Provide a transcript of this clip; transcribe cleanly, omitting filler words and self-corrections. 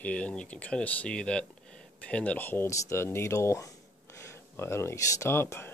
And you can kind of see that pin that holds the needle on a stop.